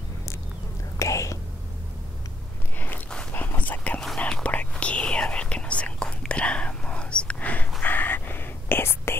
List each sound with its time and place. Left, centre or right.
0.9 s whispering: left
3.3 s whispering: left